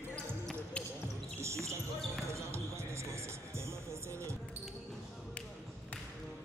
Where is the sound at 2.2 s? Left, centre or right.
Right.